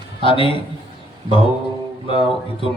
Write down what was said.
आणि भाऊला इथून.